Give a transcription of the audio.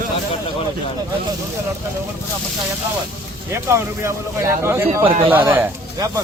51 રૂપિયા બોલો ભાઈ, 51. સુપર કલર હે. 53.